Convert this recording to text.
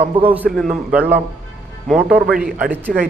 Pump ഹൗസിൽ നിന്നും വെള്ളം മോട്ടോർ വഴി അടിച്ചു.